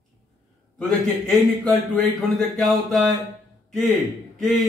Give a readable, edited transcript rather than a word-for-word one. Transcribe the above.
तो देखिए n equal to 8 होने से क्या होता है, k।